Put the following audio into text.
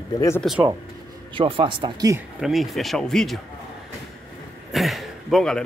Beleza, pessoal? Deixa eu afastar aqui para mim fechar o vídeo. Bom, galera,